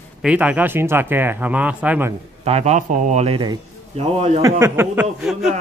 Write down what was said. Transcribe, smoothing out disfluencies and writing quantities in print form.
俾大家選擇嘅，係嘛？Simon 大把貨喎，你哋。有啊有啊，好多款啊！